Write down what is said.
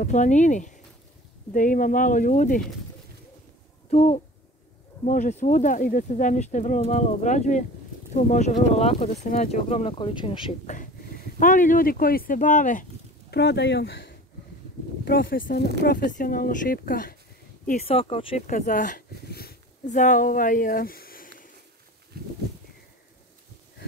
Planini, gde ima malo ljudi, tu može svuda i da se zemljište vrlo malo obrađuje, tu može vrlo lako da se nađe ogromna količina šipka. Ali ljudi koji se bave prodajom profesionalno šipka i soka od šipka za.